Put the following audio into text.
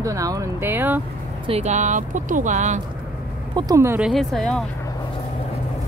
나오는데요. 저희가 포토묘로 해서요.